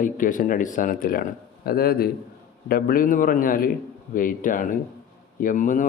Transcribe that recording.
ഇക്വേഷന്റെ അടിസ്ഥാനത്തിലാണ്. അതായത് ഡബ്ല്യു എന്ന് പറഞ്ഞാൽ വെയിറ്റ് ആണ്, എം എന്ന്.